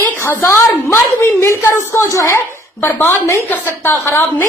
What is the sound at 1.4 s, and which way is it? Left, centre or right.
A woman's voice, left.